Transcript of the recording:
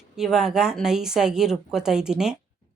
ಇವಾಗ ನೈಸಾಗಿ ರುಬ್ಕೋತಾ ಇದ್ದೀನಿ.